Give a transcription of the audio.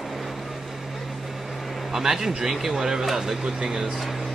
Imagine drinking whatever that liquid thing is.